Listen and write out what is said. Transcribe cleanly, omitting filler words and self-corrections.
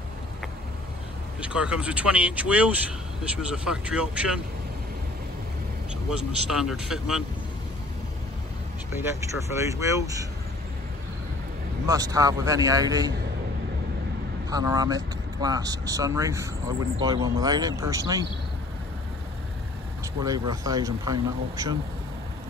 This car comes with 20-inch wheels. This was a factory option, so it wasn't a standard fitment. He's paid extra for those wheels. Must have with any Audi, panoramic glass sunroof. I wouldn't buy one without it personally. That's well over £1,000, that option.